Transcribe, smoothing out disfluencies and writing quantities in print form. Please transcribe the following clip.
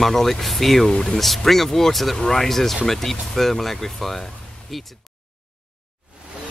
Fumarolic field and the spring of water that rises from a deep thermal aquifer, heated.